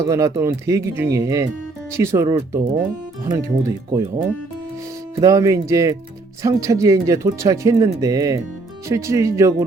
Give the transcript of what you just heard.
하거나 또는 대기 중에 취소를 또 하는 경우도 있고요. 그 다음에 이제 상차지에 이제 도착했는데 실질적으로